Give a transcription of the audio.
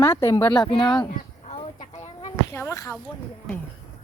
มาเต็มเบิดแล้วพี่น้อง เอาจักรยานคันเขียวมาเขาบนเลย